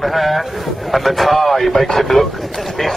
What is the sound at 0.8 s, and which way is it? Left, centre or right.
Radio, centre.